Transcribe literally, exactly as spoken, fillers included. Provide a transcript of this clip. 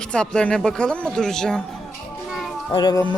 Kitaplarına bakalım mı Durucan? Arabamız.